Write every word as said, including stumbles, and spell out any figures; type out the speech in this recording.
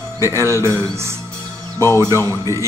The elders bow down, the